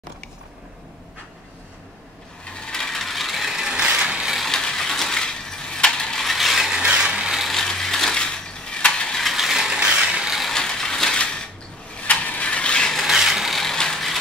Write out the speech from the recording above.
(no speech)